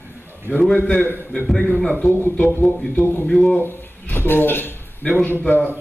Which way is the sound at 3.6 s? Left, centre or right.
Left.